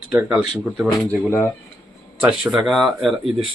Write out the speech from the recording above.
টাকা কালেকশন করতে পারবেন, যেগুলা 400 টাকা এর ঈদের।